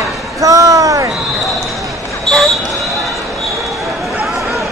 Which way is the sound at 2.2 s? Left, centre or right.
Centre.